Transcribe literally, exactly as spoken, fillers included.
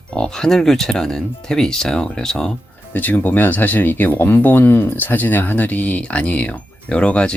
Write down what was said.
어, 하늘 교체라는 탭이 있어요. 그래서 근데 지금 보면 사실 이게 원본 사진의 하늘이 아니에요. 여러 가지.